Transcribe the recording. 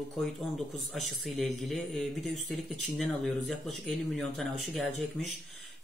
Covid-19 aşısı ile ilgili. Bir de üstelik de Çin'den alıyoruz. Yaklaşık 50 milyon tane aşı gelecekmiş.